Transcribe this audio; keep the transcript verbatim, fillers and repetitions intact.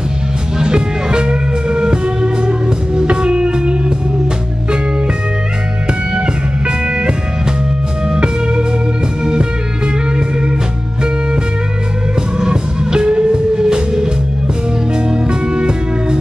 (no speech)